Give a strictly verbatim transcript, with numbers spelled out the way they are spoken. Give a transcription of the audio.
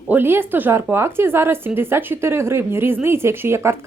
Олія Стожар по акції зараз сімдесят чотири гривні. Різниця, якщо є картка.